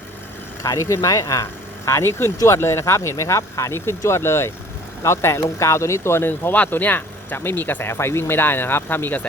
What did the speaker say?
ขานี้ขึ้นไหม ขานี้ขึ้นจวดเลยนะครับ เห็นไหมครับ ขานี้ขึ้นจวดเลย เราแตะลงกาวตัวนี้ตัวหนึ่งเพราะว่าตัวเนี้ยจะไม่มีกระแสไฟวิ่งไม่ได้นะครับ ถ้ามีกระแส